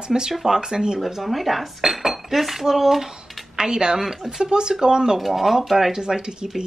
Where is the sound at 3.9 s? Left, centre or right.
Centre.